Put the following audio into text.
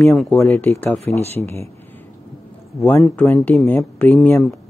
Premium quality का finishing है। 120 में प्रीमियम।